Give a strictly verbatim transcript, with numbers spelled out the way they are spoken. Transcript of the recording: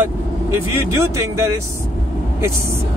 If you do think that it's, it's.